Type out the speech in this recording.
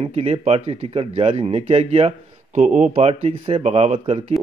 इनके लिए party ticket जारी नहीं किया गया तो वो पार्टी से बगावत करके।